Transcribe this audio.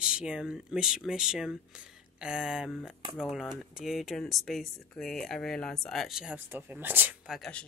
Misham roll-on deodorants. Basically, I realised that I actually have stuff in my gym bag I should